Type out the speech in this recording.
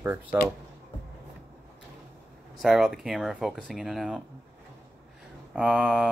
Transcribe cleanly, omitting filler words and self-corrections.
So sorry about the camera focusing in and out.